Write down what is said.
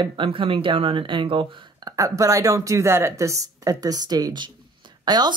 I'm coming down on an angle, but I don't do that at this stage. I also